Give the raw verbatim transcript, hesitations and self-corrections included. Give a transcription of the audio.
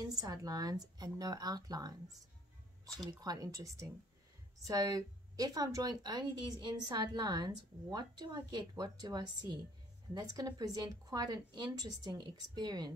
Inside lines and no outlines, which is gonna be quite interesting. So if I'm drawing only these inside lines, what do I get? What do I see? And that's gonna present quite an interesting experience.